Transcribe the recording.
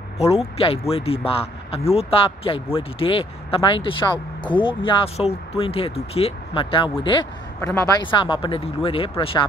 ဘောလုံးပြိုင်ပွဲဒီမှာ အမျိုးသားပြိုင်ပွဲဒီတဲ့ တမိုင်းတစ်လျှောက် ဂိုးအများဆုံးသွင်းတဲ့သူဖြစ်မှတ်တမ်းဝင်တယ်။ ပထမပိုင်းအစမှာ ပနတီလွဲတယ်။ pressure